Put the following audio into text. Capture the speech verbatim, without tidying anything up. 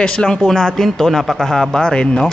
Test lang po natin to, napakahaba rin, no?